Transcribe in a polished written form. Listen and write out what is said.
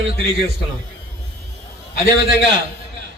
తెలియజేస్తున్నాం. అదేవిధంగా.